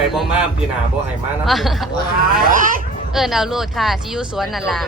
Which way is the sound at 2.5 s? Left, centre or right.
Right.